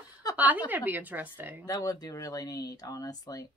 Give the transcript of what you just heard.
But I think that'd be interesting. That would be really neat, honestly.